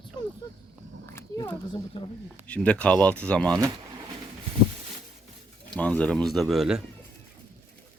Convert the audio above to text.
Şimdi de kahvaltı zamanı. Manzaramız da böyle.